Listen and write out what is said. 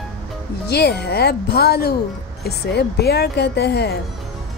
ये है भालू, इसे बियर कहते हैं।